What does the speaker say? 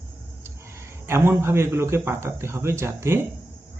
এমনভাবে এগুলোকে পাতাতে হবে যাতে